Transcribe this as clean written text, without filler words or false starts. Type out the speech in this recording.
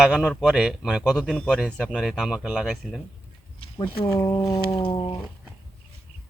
লাগানোর পরে মানে কতদিন পরে হচ্ছে আপনার এই তামাকটা লাগাইছিলেন? ওই তো।